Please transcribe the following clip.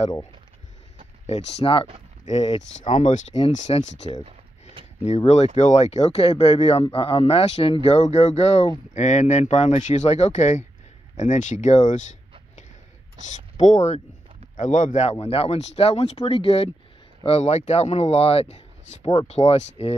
Pedal. It's not, it's almost insensitive. And you really feel like, okay, baby, I'm mashing, go, go, go. And then finally she's like, okay. And then she goes. Sport, I love that one. That one's pretty good. I like that one a lot. Sport Plus.